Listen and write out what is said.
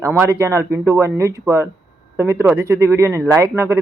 અમારી channel Pintubhai news પર. તો મિત્રો, હજી સુધી વિડીયોને લાઇક ન કરી.